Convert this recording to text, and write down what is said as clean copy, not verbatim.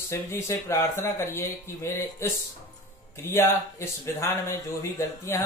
शिव जी से प्रार्थना करिए कि मेरे इस क्रिया, इस विधान में जो भी गलतियां।